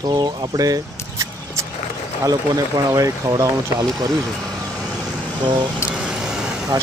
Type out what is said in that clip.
તો આપણે આ લોકોને પણ હવે ખવડાવવાનું ચાલુ કર્યું છે. તો.